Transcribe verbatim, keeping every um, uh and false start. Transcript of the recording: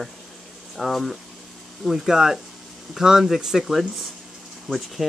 Um, we've got convict cichlids, which can